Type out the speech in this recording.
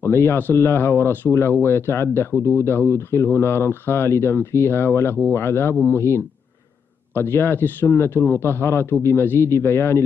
ومن يعص الله ورسوله ويتعد حدوده يدخله نارا خالدا فيها وله عذاب مهين. قد جاءت السنة المطهرة بمزيد بيان.